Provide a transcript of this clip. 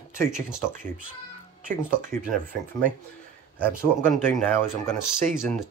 Two chicken stock cubes. Chicken stock cubes and everything for me. So what I'm going to do now is I'm going to season the